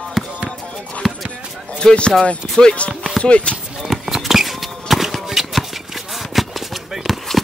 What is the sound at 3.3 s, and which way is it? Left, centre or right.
Speech, left.